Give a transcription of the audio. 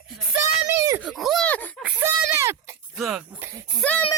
Самі! Саме! Так. Саме.